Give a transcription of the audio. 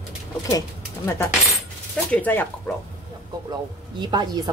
OK，咁咪得。跟住擠入焗爐，入焗爐220。